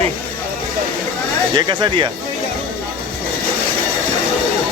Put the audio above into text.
ये कैसा दिया?